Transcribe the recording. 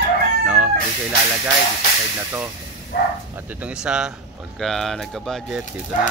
No, dito ilalagay dito sa side na to. At itong isa, pagka nagka-budget, dito na.